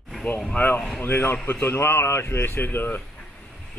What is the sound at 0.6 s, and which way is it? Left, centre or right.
Speech, left.